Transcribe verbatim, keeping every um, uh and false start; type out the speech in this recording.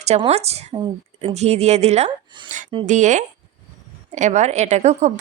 চামচ ঘি দিয়ে দিলাম। দিয়ে এবার এটাকে খুব।